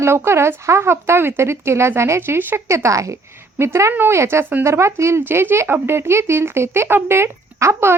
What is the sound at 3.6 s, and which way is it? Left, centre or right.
Speech, right.